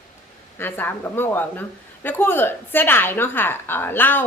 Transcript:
53ก็มาออกเนาะแม่ครู่เสียดายเนาะค่ะเล่า